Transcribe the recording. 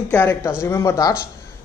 Characters, remember that.